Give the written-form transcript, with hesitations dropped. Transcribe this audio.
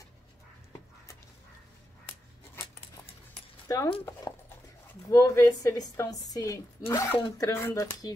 Então, vou ver se eles estão se encontrando aqui.